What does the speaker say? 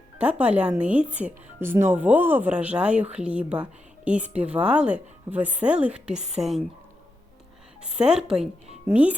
Та паляниці з нового врожаю хліба і співали веселих пісень. Серпень – місяць.